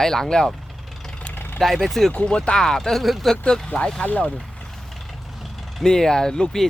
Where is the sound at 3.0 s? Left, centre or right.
Centre.